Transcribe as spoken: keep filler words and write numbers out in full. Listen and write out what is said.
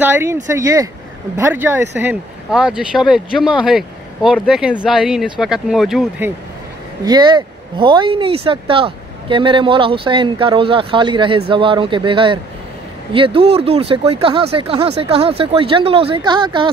ज़ायरीन से ये भर जाए सहन। आज शब जुमा है और देखें ज़ायरीन इस वक्त मौजूद हैं। ये हो ही नहीं सकता कि मेरे मौला हुसैन का रोज़ा खाली रहे ज़वारों के बगैर। ये दूर दूर से, कोई कहाँ से कहाँ से कहाँ से, कोई जंगलों से कहाँ कहाँ।